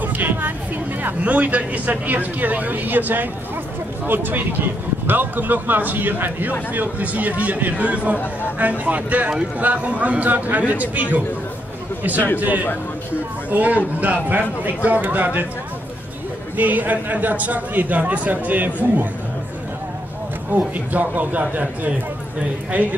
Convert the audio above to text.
Oké. Mooi, is dat de eerste keer dat jullie hier zijn? Oh, tweede keer. Welkom nogmaals hier en heel veel plezier hier in Reuver. En waarom hangt dat aan de spiegel? Is dat, oh, lavendel. Ik dacht dat het... Nee, en dat zakje dan, is dat voer? Oh, ik dacht al dat dat eigen